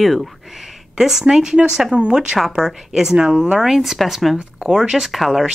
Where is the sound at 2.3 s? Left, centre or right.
Centre.